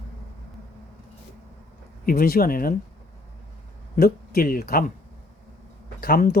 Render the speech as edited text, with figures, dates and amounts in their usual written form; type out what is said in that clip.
이번 시간에는 느낄 감, 감동.